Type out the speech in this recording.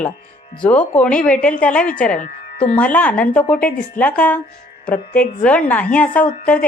जो कोणी भेटेल त्याला विचारायला, तुम्हाला अनंत कोठे दिसला का? प्रत्येक जण नाही असा उत्तर.